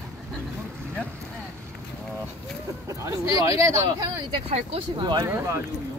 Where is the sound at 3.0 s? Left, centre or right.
Right.